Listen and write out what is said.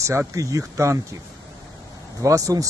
Десятки їх танків, два.